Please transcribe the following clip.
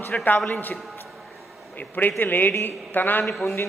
ఆవలించింది. ఎప్పుడైతే లేడీ తనాన్ని పొందిందో.